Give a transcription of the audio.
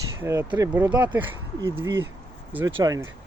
Три бородатих і дві звичайних.